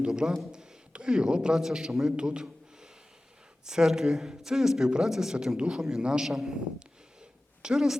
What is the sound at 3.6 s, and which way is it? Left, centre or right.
A man's voice, centre.